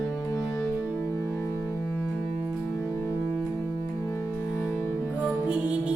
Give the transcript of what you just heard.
Gopini.